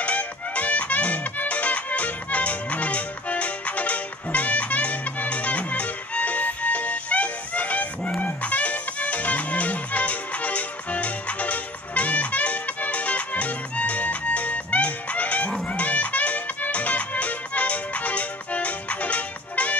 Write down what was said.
(no speech)